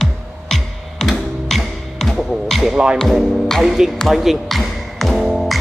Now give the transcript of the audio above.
โอ้โห เสียงลอยมาเลยลอยจริงๆลอยจริง